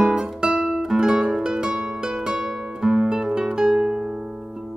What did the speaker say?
(no speech)